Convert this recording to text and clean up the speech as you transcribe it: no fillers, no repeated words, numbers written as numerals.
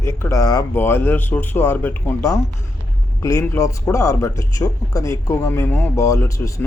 ఇక్కడ boiler suits ఆరబెట్టుకుంటాం, clean clothes కూడా ఆరబెట్టచ్చు. కానీ ఎక్కువగా మేము బాయిలర్ సూట్స్ను.